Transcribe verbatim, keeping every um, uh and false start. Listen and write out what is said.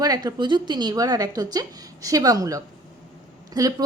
একটা প্রযুক্তি নির্ভর, আর একটা হচ্ছে সেবামূলক। তাহলে।